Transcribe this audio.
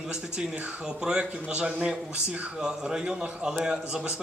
Інвестиційних проєктів, на жаль, не у всіх районах, але забезпечено.